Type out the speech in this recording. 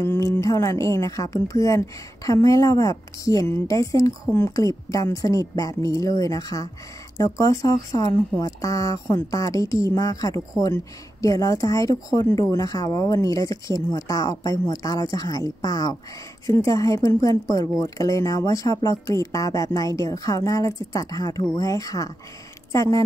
1 มิลเท่านั้นเองนะคะเพื่อนๆทำให้เราแบบเขียนได้เส้นคมกริบดำสนิทแบบนี้เลยนะคะ แล้วก็ซอกซอนหัวตาขนตาได้ดีมากค่ะทุกคน เดี๋ยวเราจะให้ทุกคนดูนะคะ ว่าวันนี้เราจะเขียนหัวตาออกไปหัวตาเราจะหายหรือเปล่า ซึ่งจะให้เพื่อนๆเปิดโหวตกันเลยนะว่าชอบเรากรีดตาแบบไหน เดี๋ยวคราวหน้าเราจะจัด how to ให้ค่ะ จากนั้น